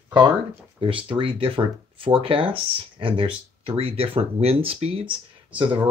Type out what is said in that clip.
card. There's three different forecasts, and there's three different wind speeds. So the